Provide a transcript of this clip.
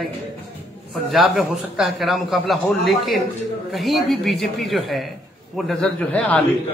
पंजाब में हो सकता है कड़ा मुकाबला हो, लेकिन कहीं भी बीजेपी जो है वो नजर जो है आ नहीं।